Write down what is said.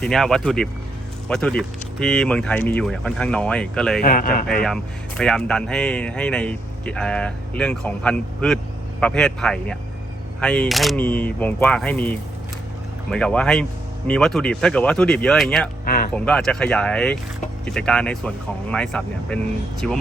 ทีเนี้ยวัตถุดิบที่เมืองไทยมีอยู่เนี่ยค่อนข้างน้อย ก็เลยอยากจะพยายามดันให้ใน เรื่องของพันธุ์พืชประเภทไผ่เนี่ย ให้มีวงกว้างให้มี เหมือนกับว่าให้มีวัตถุดิบ ถ้าเกิดวัตถุดิบเยอะอย่างเงี้ย ผมก็อาจจะขยายกิจการในส่วนของไม้สับเนี่ยเป็นชีว